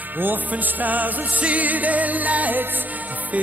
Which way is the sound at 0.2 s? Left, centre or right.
Right.